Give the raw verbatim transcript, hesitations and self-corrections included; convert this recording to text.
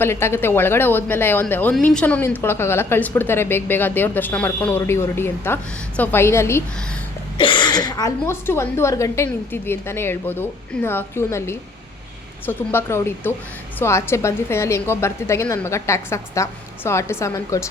ಲೇಟಾಗುತ್ತೆ. ಒಳಗಡೆ ಹೋದ್ಮೇಲೆ ಒಂದು ಒಂದು ನಿಮಿಷನೂ ನಿಂತ್ಕೊಳ್ಳೋಕ್ಕಾಗಲ್ಲ, ಕಳಿಸ್ಬಿಡ್ತಾರೆ ಬೇಗ ಬೇಗ, ದೇವ್ರ ದರ್ಶನ ಮಾಡ್ಕೊಂಡು ಹೊರಡಿ ಹೊರಡಿ ಅಂತ. So finally almost ಒಂದೂವರೆ ಗಂಟೆ ನಿಂತಿದ್ವಿ ಅಂತಲೇ ಹೇಳ್ಬೋದು ಕ್ಯೂನಲ್ಲಿ. ಸೊ ತುಂಬ ಕ್ರೌಡ್ ಇತ್ತು. ಸೊ ಆಚೆ ಬಂದ್ವಿ ಫೈನಲಿ. ಹೆಂಗೋ ಬರ್ತಿದ್ದಾಗೆ ನನ್ನ ಮಗ ಟ್ಯಾಕ್ಸ್ ಹಾಕ್ಸ್ದ. ಸೊ ಆಟ ಸಾಮಾನು ಕೊಡ್ಸ್.